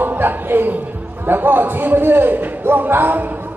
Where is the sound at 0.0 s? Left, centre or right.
Right.